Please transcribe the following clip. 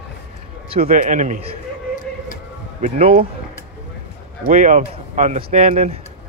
to their enemies with no way of understanding.